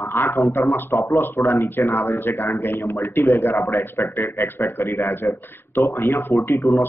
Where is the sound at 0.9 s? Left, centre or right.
Left.